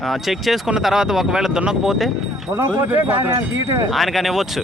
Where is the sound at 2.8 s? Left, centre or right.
Right.